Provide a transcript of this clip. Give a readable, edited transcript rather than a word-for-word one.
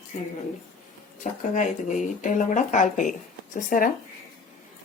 ఇదిగోండి చక్కగా ఇదిగో ఇటలో కూడా కాలిపోయాయి చూసారా.